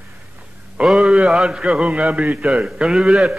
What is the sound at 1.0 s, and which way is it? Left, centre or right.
A man's voice, centre.